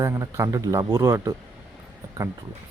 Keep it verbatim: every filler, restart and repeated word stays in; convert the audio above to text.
അങ്ങനെ കണ്ടിട്ടില്ല, അപൂർവമായിട്ട് കണ്ടിട്ടുള്ളൂ.